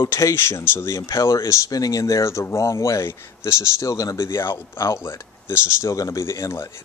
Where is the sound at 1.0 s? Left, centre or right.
Left.